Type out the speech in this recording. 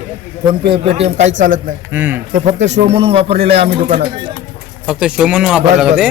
Phone पे, Paytm काहीच चालत नाही. ते फक्त शो म्हणून वापरलेलं आहे आम्ही दुकानात. फक्त शो म्हणून वापरला का ते?